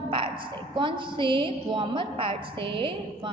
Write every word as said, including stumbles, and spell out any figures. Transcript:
Parts है, कौन से वार्मर पार्ट्स है?